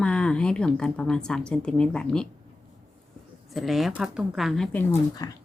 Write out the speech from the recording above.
มาให้เหลื่อมกันประมาณ3 เซนติเมตรแบบนี้ เสร็จแล้วพับตรงกลางให้เป็นมุมค่ะ